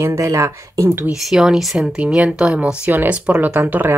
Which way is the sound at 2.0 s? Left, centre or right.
Centre.